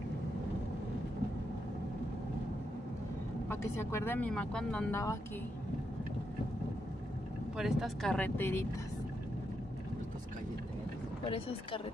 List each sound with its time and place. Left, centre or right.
3.4 s speech: centre
7.5 s speech: centre
11.2 s speech: centre